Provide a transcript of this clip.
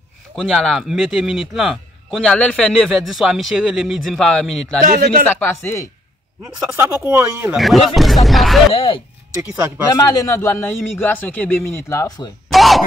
Kounye a la, m mete minit lan. Kounye a, lè l fè 9 è diswa, miche rele m, li di m pa wè minit la. Devine sa k pase. Sa poko anyen la. Devine sa k pase, nèg. E kisa ki pase? Lè m ale nan dwàn nan, imigrasyon kenbe minit la, frè.